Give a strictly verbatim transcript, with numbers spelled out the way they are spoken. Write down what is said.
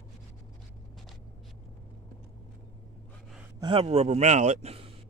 I have a rubber mallet.